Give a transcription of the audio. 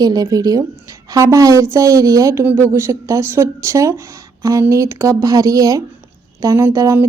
केलं व्हिडिओ. हा बाहेरचा एरिया आहे, तुम्ही बघू शकता, स्वच्छ आणि इतका भारी आहे. त्यानंतर आम्ही.